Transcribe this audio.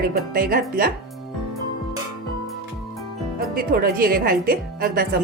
कढीपत्ताही घातला. अगदी थोडं जिरे घालते, अर्धा चमचा.